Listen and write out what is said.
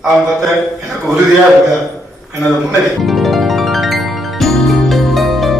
அவங்க எனக்கு உறுதியாக இருந்த எனது மனைவி.